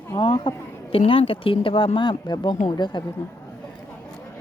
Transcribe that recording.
อ๋อครับเป็นงานกฐินแต่ว่ามาแบบบ่ฮู้เด้อค่ะพี่น้อง